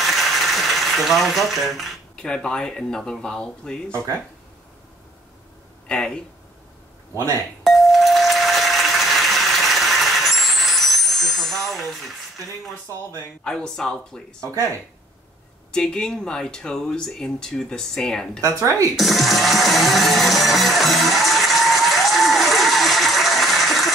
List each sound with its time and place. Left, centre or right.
0.0 s a sound: centre
2.1 s speech: centre
5.9 s speech: centre
7.6 s ding: centre
13.4 s speech: centre
15.7 s speech: centre
18.4 s speech: right
18.9 s music: centre